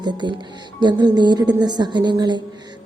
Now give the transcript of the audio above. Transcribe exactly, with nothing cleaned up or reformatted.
ജീവിതത്തിൽ ഞങ്ങൾ നേരിടുന്ന സഹനങ്ങളെ.